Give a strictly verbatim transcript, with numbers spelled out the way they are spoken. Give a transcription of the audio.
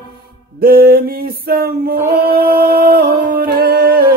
De mis amores.